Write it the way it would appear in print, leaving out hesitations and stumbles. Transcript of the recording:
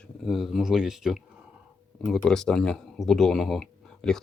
З можливістю використання вбудованого.